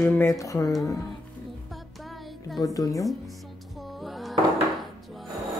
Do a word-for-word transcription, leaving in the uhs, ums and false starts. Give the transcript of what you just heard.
Je vais mettre euh, le bol d'oignon.